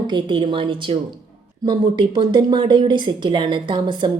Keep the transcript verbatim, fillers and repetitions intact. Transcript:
ഒക്കെ തീരുമാനിച്ചു. മമ്മൂട്ടി പൊന്തന്മാടയുടെ സെറ്റിലാണ് താമസം.